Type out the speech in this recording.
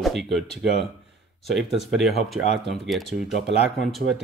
Be good to go. So if this video helped you out, don't forget to drop a like onto it.